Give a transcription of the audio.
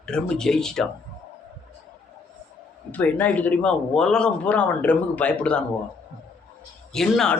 Drum ஜெயிச்சிட்டான். இப்போ என்ன ஆகிட்டு தெரியுமா? உலகம் பூரா அவன் ட்ரம்முக்கு பயப்படுதானுவோ. என்ன?